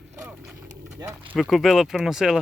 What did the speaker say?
Би кобила проносила.